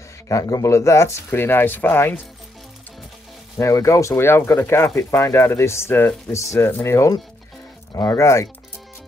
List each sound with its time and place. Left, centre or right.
0.3 s speech: left
1.3 s speech: left
3.5 s speech: left
6.3 s speech: left